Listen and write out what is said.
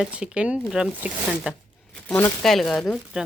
Chicken drum sticks అంట, మునక్కాయలు కాదు.